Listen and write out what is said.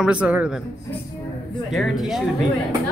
Wrestle her then. Guarantee she would beat me.